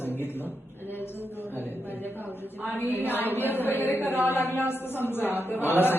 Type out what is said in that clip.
सांगितलं. आणि अजून दोन आले. माझ्या भाऊजीचे. आणि IVF वगैरे करावं लागलं असतं समजा तर. मला.